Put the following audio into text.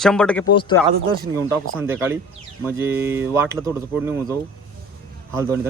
100% पोहोचतोय. आजच दर्शन घेऊन टाकू संध्याकाळी, म्हणजे वाटलं थोडंसं पुढे निघून जाऊ हल्द्वानी.